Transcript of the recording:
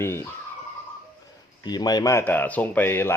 นี่ปีใหม่มากอะส่งไปหลาย